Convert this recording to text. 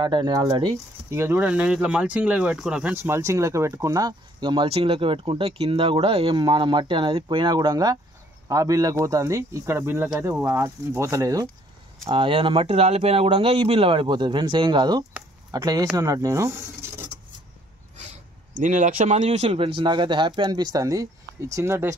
Start అయింది already. ఇక చూడండి, నేను ఇట్లా మల్చింగ్ లెక్క పెట్టుకున్నా ఫ్రెండ్స్, మల్చింగ్ లెక్క పెట్టుకున్నా. ఇక మల్చింగ్ లెక్క పెట్టుకుంటే కింద కూడా ఏం మన మట్టి అనేది పోయినా కూడా ఆ బిల్లకు పోతుంది, ఇక్కడ బిల్లకు అయితే పోతలేదు. ఏదైనా మట్టి రాలిపోయినా కూడా ఈ బిల్ల పడిపోతుంది ఫ్రెండ్స్, ఏం కాదు. అట్లా చేసిన అన్నట్టు నేను దీన్ని 1,00,000 మంది చూసిండ్రు ఫ్రెండ్స్, నాకైతే హ్యాపీ అనిపిస్తుంది. ఈ చిన్న డస్ట్.